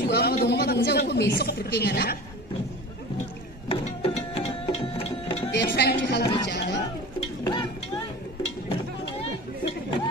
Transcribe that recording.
Uango dongama dongja uko mesokgrikengana. They are trying to help each other.